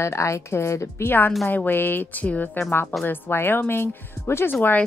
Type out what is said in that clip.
I could be on my way to Thermopolis, Wyoming, which is where I